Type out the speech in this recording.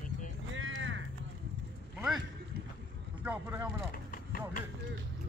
Yeah. Malik, let's go. Put a helmet on. Go, hit.